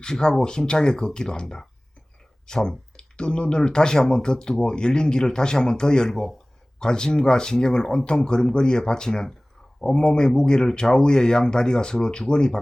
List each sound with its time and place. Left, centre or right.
0.0 s speech: centre